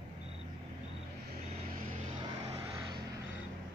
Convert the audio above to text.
(no speech)